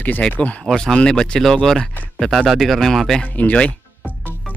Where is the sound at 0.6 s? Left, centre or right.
Centre.